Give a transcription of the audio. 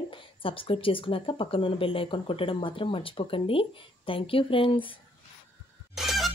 Subscribe చేసుకున్నాక పక్కన ఉన్న బెల్ ఐకాన్ కొట్టడం మాత్రం మర్చిపోకండి. Thank you friends.